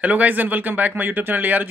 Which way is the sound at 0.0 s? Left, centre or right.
Right.